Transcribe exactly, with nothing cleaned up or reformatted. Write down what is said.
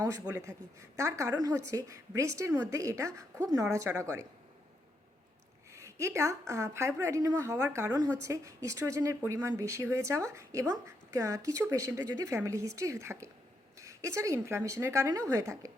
বলে থাকি। তার কারণ হচ্ছে ব্রেস্টের মধ্যে এটা খুব নড়াচড়া করে। এটা ফাইব্রোঅ্যাডিনোমা হওয়ার কারণ হচ্ছে ইস্ট্রোজেনের পরিমাণ বেশি হয়ে যাওয়া এবং কিছু পেশেন্টের যদি ফ্যামিলি হিস্ট্রি থাকে। এছাড়া ইনফ্লামেশনের কারণেও হয়ে থাকে।